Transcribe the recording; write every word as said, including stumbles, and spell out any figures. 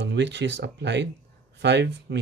Which is applied five.